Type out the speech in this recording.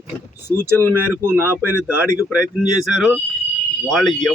సూచనల మేరకు నాపైన దాడికి ప్రయత్నం చేశారో వాళ్ళు.